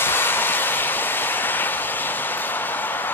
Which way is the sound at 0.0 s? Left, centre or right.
Left.